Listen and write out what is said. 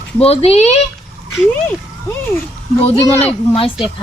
বৌদি, বৌদি মনে হয় ঘুমাইছে।